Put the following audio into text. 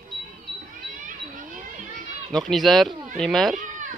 Nog Nizar, Neymar.